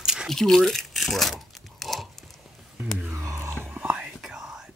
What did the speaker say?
You were... Bro. Oh my god.